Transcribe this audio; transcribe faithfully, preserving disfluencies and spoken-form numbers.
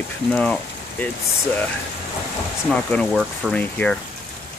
No, it's, uh, it's not gonna work for me here.